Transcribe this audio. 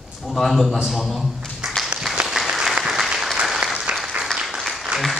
Tepuk tangan buat Mas Rono.